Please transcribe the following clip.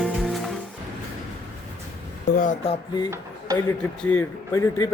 बघा, आता आपली पहिली ट्रिप.